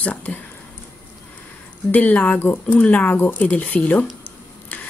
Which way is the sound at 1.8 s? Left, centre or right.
Left.